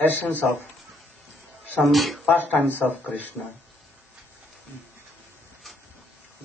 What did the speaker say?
Essence of some pastimes of Krishna.